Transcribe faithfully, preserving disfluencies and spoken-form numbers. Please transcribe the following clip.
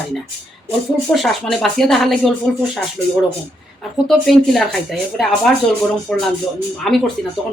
না, অল্প অল্প শ্বাস, মানে বাঁচিয়ে দেখার লাগে অল্প অল্প শ্বাস লই ওরকম। আর কত পেন কিলার খাইতে। এরপরে আবার জল গরম করলাম, আমি করছি না তখন।